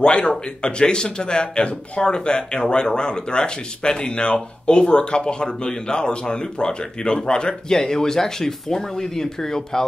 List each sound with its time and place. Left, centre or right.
0.0 s speech: left